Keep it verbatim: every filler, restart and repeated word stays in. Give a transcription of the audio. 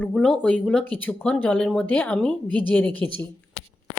ওইগুলো কিছুক্ষণ জলের মধ্যে আমি ভিজিয়ে রেখেছি।